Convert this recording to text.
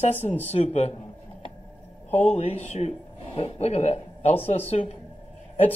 Prinzessinnensuppe. Holy shoot. Look at that. Elsa soup. It's